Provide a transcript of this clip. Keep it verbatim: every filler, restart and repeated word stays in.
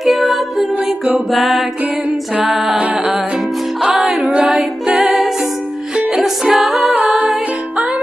You up and we go back in time. I'd write this in the sky.